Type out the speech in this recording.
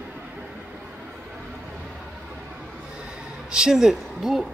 Şimdi bu